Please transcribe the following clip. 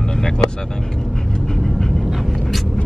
The necklace, I think.